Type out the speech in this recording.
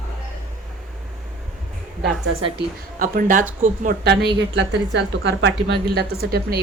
डाचासाठी आपण डाच खूप मोठा नाही घेतला तरी चालतो, कारण पाठीमागील डाचासाठी आपण.